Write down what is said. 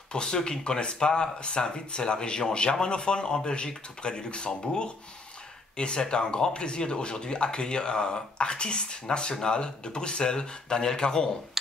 Pour ceux qui ne connaissent pas, Saint-Vith, c'est la région germanophone en Belgique, tout près du Luxembourg. Et c'est un grand plaisir d'aujourd'hui accueillir un artiste national de Bruxelles, Daniel Caron.